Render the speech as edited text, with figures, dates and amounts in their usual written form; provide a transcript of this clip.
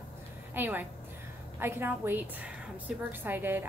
Anyway, I cannot wait. I'm super excited.